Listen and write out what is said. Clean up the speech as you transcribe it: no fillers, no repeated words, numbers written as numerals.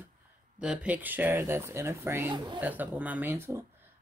The picture that's in a frame that's up on my mantle.